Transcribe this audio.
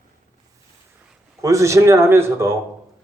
군수 10년 하면서도